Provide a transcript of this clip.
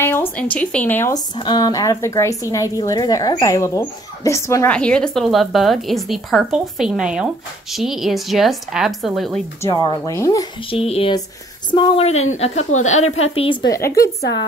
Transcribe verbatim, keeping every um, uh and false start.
Males and two females um, out of the Gracie Navy litter that are available. This one right here, this little love bug, is the purple female. She is just absolutely darling. She is smaller than a couple of the other puppies, but a good size.